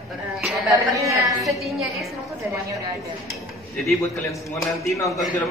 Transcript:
Bapernya, sedihnya dia semua tuh udah Semuanya udah ada. Jadi buat kalian semua nanti nonton film.